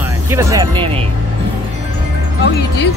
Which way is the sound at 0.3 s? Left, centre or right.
Centre.